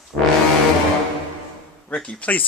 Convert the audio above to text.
Ricky, please.